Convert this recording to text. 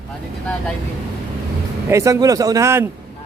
Vanity na, lining. Eh, isang gulong sa unahan.